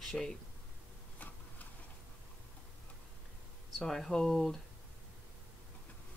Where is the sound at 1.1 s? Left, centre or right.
Left.